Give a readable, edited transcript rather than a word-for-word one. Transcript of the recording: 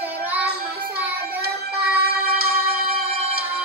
Cerah masa depan.